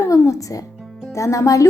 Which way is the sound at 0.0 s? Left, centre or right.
Left.